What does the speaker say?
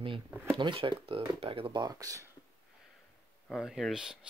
Let me check the back of the box. Here's